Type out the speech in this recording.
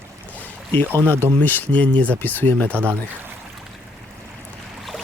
I ona domyślnie nie zapisuje metadanych.